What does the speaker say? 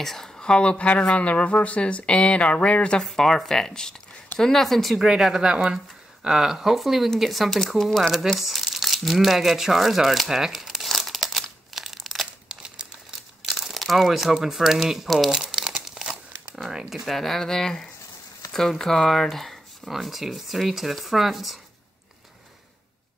Nice holo pattern on the reverses, and our rare is a Farfetch'd. So nothing too great out of that one. Hopefully we can get something cool out of this Mega Charizard pack. Always hoping for a neat pull. Alright, get that out of there. Code card. 1, 2, 3 to the front.